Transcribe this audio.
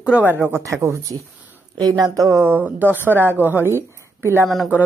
ଶୁକ୍ରବାରର କଥା କହୁଛି। ଏଇନା ତ ଦଶହରା ଗହଳି ପିଲାମାନଙ୍କର।